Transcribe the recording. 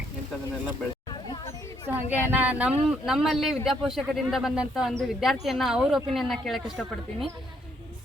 ಇಂಥದನ್ನೆಲ್ಲ ಬೆಳೆ. ಸೊ ಹಾಗೆ ನಮ್ಮಲ್ಲಿ ವಿದ್ಯಾಪೋಷಕದಿಂದ ಬಂದಂಥ ಒಂದು ವಿದ್ಯಾರ್ಥಿಯನ್ನ ಅವ್ರ ಒಪಿನಿಯನ್ನ ಕೇಳಕ್ಕೆ ಇಷ್ಟಪಡ್ತೀನಿ.